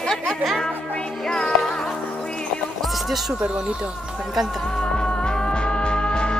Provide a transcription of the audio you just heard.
Este sitio es súper bonito, me encanta.